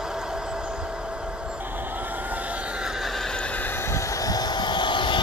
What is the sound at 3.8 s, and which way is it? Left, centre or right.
Vehicle, left.